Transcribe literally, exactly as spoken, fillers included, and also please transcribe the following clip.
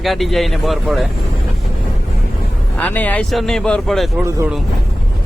ગાડી જઈને બર પડે, આને આઈસર નહીં બર પડે થોડું થોડું.